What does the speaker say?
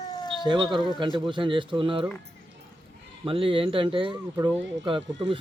సేవ కొరకు కంట్రిబ్యూషన్ చేస్తూ ఉన్నారు. మళ్ళీ ఏంటంటే ఇప్పుడు ఒక కుటుంబ.